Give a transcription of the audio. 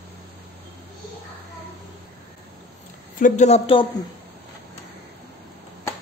Flip the laptop.